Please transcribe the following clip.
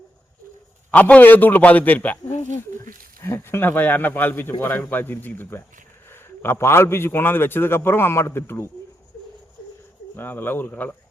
அப்போ ஏத்து வீட்டில் பார்த்துட்டே இருப்பேன். என்ன பையன் அண்ணன் பால் பீச்சு போகிறாங்கன்னு பார்த்து சிரிச்சுக்கிட்டு இருப்பேன். நான் பால் பீச்சு கொண்டாந்து வச்சதுக்கப்புறம் அம்மாட்ட திட்டுடுவோம். அதெல்லாம் ஒரு காலம்.